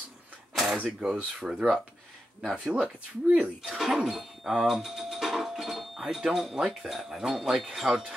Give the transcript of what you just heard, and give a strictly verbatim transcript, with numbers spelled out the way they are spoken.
as it goes further up. Now, if you look, it's really tiny. Um, I don't like that. I don't like how